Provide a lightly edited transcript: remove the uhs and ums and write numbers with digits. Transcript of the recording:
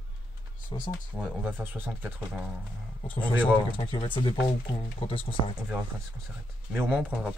60. Ouais, on va faire 60-80. On Entre 60 verra. Et 80 km, ça dépend quand est-ce qu'on s'arrête. On verra quand est-ce qu'on s'arrête. Mais au moins, on prendra.